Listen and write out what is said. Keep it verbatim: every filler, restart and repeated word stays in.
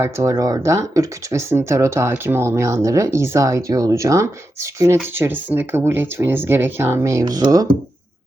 Kartı var orada. Ürkütmesin tarot hakim olmayanları izah ediyor olacağım. Sükunet içerisinde kabul etmeniz gereken mevzu.